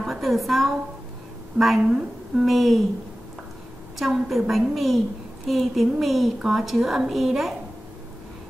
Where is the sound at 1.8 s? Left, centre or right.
Centre.